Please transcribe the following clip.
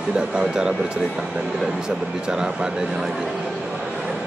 Tidak tahu cara bercerita dan tidak bisa berbicara apa adanya lagi.